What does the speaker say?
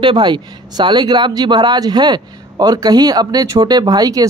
भाई सालिग्राम जी महाराज हैं और कहीं अपने छोटे भाई के।